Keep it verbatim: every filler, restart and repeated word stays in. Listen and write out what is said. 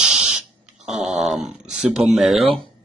Um, Super Mario.